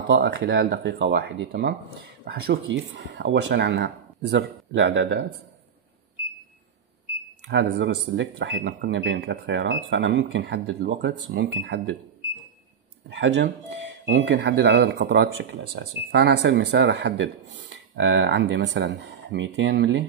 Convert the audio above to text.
طاقة خلال دقيقة واحدة. تمام، رح نشوف كيف. أول شيء عندنا زر الإعدادات، هذا زر ال select راح ينقلنا بين ثلاث خيارات، فأنا ممكن أحدد الوقت، ممكن أحدد الحجم، وممكن أحدد عدد القطرات بشكل أساسي. فأنا على سبيل المثال راح أحدد عندي مثلا 200 ملي.